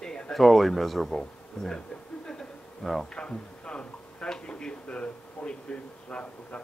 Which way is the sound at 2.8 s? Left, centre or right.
Centre.